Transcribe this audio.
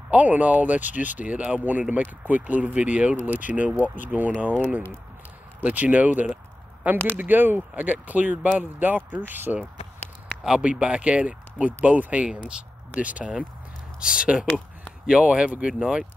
All in all, that's just it. I wanted to make a quick little video to let you know what was going on and let you know that I'm good to go. I got cleared by the doctors, so I'll be back at it with both hands this time. So y'all have a good night.